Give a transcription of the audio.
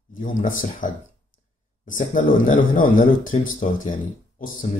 ليهم نفس الحجم. بس إحنا اللي قلنا له هنا، قلنا له trim start، يعني قص من.